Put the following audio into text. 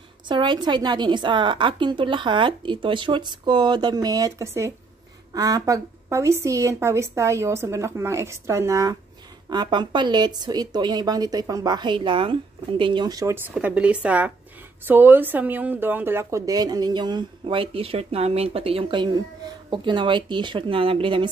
Sa right side natin is akin to lahat. Ito, shorts ko, damit, kasi pag pawisin, pawis tayo. So, meron akong mga extra na pampalit. So, ito, yung ibang dito ay pang bahay lang. And then, yung shorts ko nabili sa Seoul, sa Myeongdong, dala ko din. And then, yung white t-shirt namin, pati yung kay Okyo na white t-shirt na nabili namin.